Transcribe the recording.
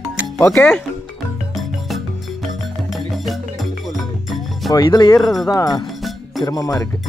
Okay, இப்போ இதில் ஏறுறது தான் சிரமமாக இருக்குது.